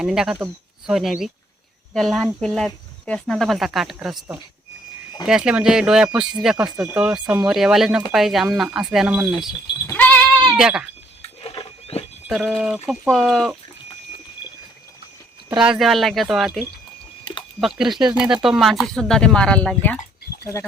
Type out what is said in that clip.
आणि देखा तो सोन्या बी, ज्या लहान पिल्ला आहेत त्यासना तर भलता काटकर असतो. त्यासले म्हणजे डोळ्यापोशीच देख असतो तो, समोर येवायलाच नको पाहिजे आमना, असं त्यानं म्हणणं असे. द्या का तर खूप त्रास द्यायला लाग्या तो. ते बकरीसलेच नाही तर तो माणसीसुद्धा ते मारायला लाग्या. तर.